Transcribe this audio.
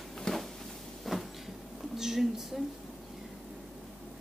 Джинсы.